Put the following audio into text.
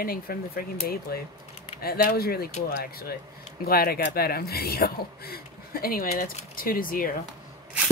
From the freaking Beyblade. That was really cool, actually. I'm glad I got that on video. Anyway, that's 2-0.